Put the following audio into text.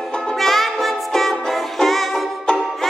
Ride one step ahead.